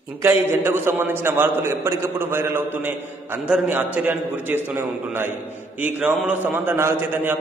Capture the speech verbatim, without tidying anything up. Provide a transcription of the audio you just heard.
ఇంకా ఈ జంటకు సంబంధించిన వార్తలు ఎప్పటికప్పుడు వైరల్ అవుతూనే అందరినీ ఆశ్చర్యానికి గురి చేస్తూనే ఉంటున్నాయి. ఈ క్రమంలో సమంత నాగచైతన్య.